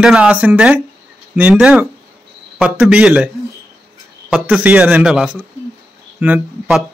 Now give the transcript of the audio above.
ക്ലാസ്സിന്റെ നിന്റെ 10B അല്ലേ? 10C ആയിരുന്നു എന്റെ ക്ലാസ്. 10.